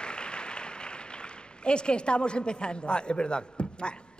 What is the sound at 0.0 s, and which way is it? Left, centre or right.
A man's voice, left.